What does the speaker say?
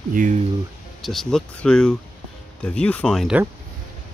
You just look through the viewfinder.